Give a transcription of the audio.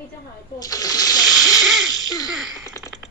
叫他来做慈济。